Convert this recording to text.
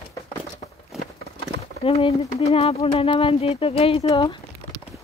May tinapon na naman dito, guys, oh.